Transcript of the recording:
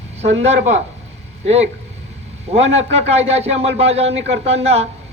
संदर्भ 1. वन हक्क कायद्याची अंमलबजावणी करताना.